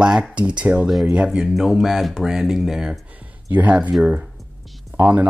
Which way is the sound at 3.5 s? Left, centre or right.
Right.